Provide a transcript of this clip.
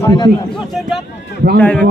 Round.